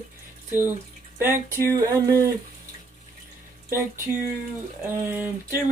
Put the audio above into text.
So back to.